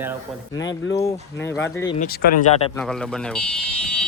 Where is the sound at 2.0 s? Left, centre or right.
Left.